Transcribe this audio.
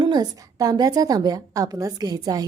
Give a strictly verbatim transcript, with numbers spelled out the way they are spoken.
म्हणूनच तांब्याचा तांब्या आपणच घ्यायचा आहे.